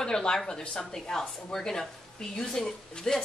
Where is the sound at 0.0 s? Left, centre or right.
Centre.